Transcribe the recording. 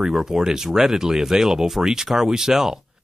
Report is readily available for each car we sell.